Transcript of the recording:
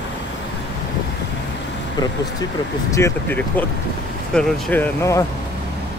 Пропусти, пропусти, это переход. Короче, но.